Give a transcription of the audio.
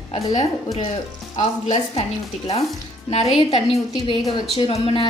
அதில் ஒரு 1/2 கிளாஸ் தண்ணி ஊற்றிக்கலாம். நிறைய தண்ணி ஊற்றி வேக வச்சு ரொம்ப நேரம்.